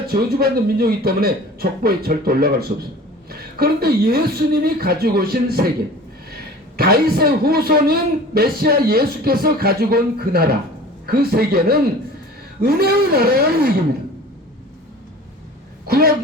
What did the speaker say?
저주받는 민족이기 때문에 족보에 절대 올라갈 수 없어요. 그런데 예수님이 가지고 오신 세계, 다윗의 후손인 메시아 예수께서 가지고 온 그 나라, 그 세계는 은혜의 나라라는 얘기입니다. 구약.